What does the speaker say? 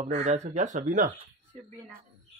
आपने बताया इसका क्या, शबीना? शबीना।